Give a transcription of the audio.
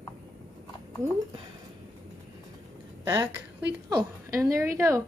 Ooh. Back we go, and there we go.